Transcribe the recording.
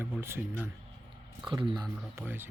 볼 수 있는 그런 난으로 보여집니다.